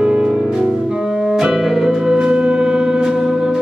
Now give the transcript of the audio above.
(no speech)